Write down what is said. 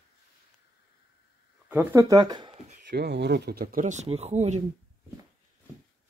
Как-то так. Все, ворота так раз, выходим.